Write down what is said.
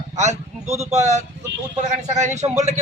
आज दूध उत्पादकांनी सगळ्यांनी 100%